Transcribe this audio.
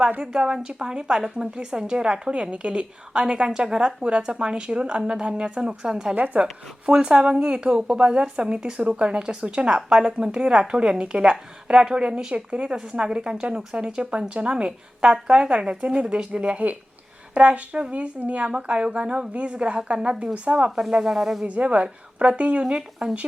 बाधित गावांची पाहणी पालकमंत्री संजय राठोड यांनी केली. अनेकांच्या घरात पुराचं पाणी शिरून अन्नधान्याचं नुकसान झाल्याचं फुलसावंगी इथं उपबाजार समिती सुरू करण्याच्या सूचना पालकमंत्री राठोड यांनी केल्या. राठोड यांनी शेतकरी तसंच नागरिकांच्या नुकसानीचे पंचनामे तात्काळ करण्याचे निर्देश दिले आहे. राष्ट्र वीज नियामक आयोगानं वीज ग्राहकांना दिवसा वापरल्या जाणाऱ्या विजेवर प्रति युनिट 80.